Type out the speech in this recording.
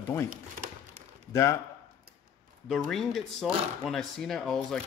Doink. That, the ring itself, when I seen it, I was like,